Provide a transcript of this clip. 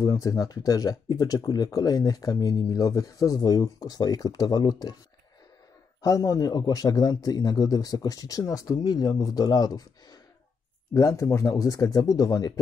Na Twitterze i wyczekuje kolejnych kamieni milowych w rozwoju swojej kryptowaluty. Harmony ogłasza granty i nagrody w wysokości 13 milionów dolarów. Granty można uzyskać za budowanie.